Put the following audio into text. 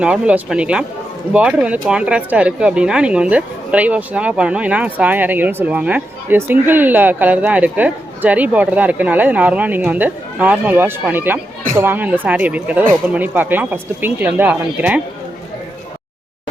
Normal wash பண்ணிக்கலாம். Border வந்து கான்ட்ராஸ்ட்டாக இருக்குது அப்படின்னா நீங்கள் வந்து ட்ரை வாஷ் தாங்க பண்ணணும். ஏன்னா சாயம் இறங்கிடும்னு சொல்லுவாங்க. இது சிங்கிள் கலர் தான் இருக்குது, ஜரி பார்டர் தான் இருக்கனால இது நார்மலாக நீங்கள் வந்து நார்மல் வாஷ் பண்ணிக்கலாம். ஸோ வாங்க, இந்த சாரீ எப்படி இருக்கிறத ஓப்பன் பண்ணி பார்க்கலாம். ஃபஸ்ட்டு பிங்க்லேருந்து ஆரம்பிக்கிறேன்.